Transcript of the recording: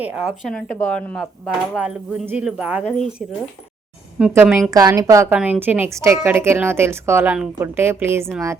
Option ఉంటే బాగుండు. మా బావ వాళ్ళు గుంజీలు బాగా తీసిర్రు. ఇంకా మేము కాణిపాక నుంచి నెక్స్ట్ ఎక్కడికి వెళ్ళినా తెలుసుకోవాలనుకుంటే ప్లీజ్ మా.